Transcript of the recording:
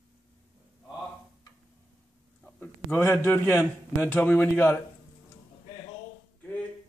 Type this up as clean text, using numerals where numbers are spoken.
Off. Go ahead, do it again, and then tell me when you got it. Okay, hold. Okay.